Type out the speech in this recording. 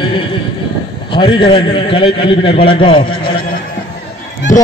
ஹரிகரன் கலைக்குழுவினர் வழங்கும்.